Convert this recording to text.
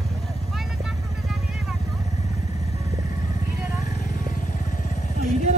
पहिला काठमाडौँ जाने यही बाटो हो। हिँडेर।